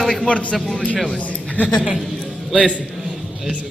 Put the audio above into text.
Морд все получилось. Лисий.